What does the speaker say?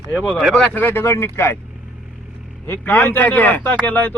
हे बघा. हे बघा, सगळे दगड निघतायत. हे काय त्याने रस्ता केलाय तो.